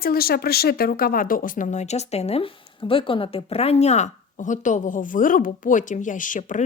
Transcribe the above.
Лише пришити рукава до основної частини, виконати прання готового виробу, потім я ще